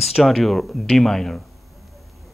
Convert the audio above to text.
Start your D minor.